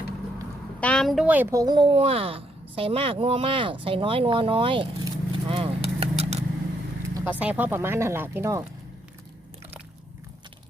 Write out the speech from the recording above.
ตามด้วยผงนัว ใส่มากนัวมาก ใส่น้อยนัวน้อย แล้วก็ใส่พอประมาณนั่นแหละพี่น้อง